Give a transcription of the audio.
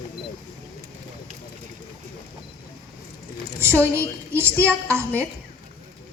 সৈনিক ইশতিয়াক আহমেদ।